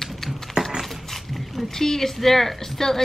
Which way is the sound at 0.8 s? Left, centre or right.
Centre.